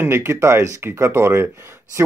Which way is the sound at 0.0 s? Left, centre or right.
Right.